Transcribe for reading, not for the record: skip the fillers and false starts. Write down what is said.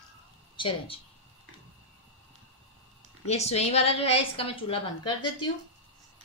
चलें जी, ये सेवई वाला जो है इसका मैं चूल्हा बंद कर देती हूँ।